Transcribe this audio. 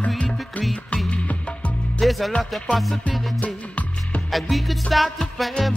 Creepy, creepy. There's a lot of possibilities, and we could start a family.